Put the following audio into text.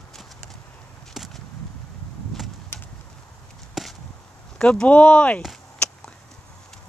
Good boy.